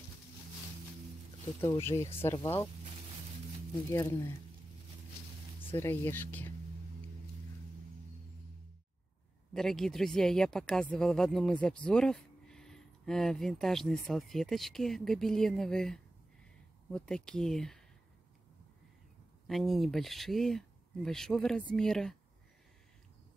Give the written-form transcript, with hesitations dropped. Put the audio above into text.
Кто-то уже их сорвал, наверное, сыроежки. Дорогие друзья, я показывала в одном из обзоров винтажные салфеточки гобеленовые. Вот такие. Они небольшие, небольшого размера.